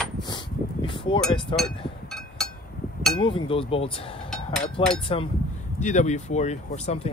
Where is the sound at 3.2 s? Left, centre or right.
Centre.